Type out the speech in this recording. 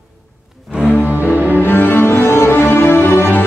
(no speech)